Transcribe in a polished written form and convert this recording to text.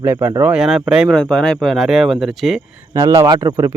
Apply பண்ணுறோம். ஏன்னா primer வந்து பார்த்தீங்கன்னா இப்போ நிறையா வந்துருச்சு, நல்லா வாட்டர் ப்ரூஃப்.